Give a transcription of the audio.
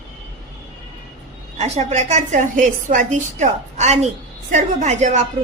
अशा प्रकारचं हे स्वादिष्ट आणि सर्व भाज्या वापरून.